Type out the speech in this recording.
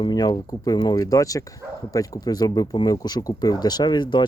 Поміняв, купив новий датчик. Опять купив, зробив помилку, що купив дешевий датчик.